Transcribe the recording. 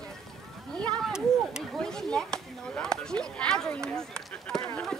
You're going next, you know that? Whose pads are you using?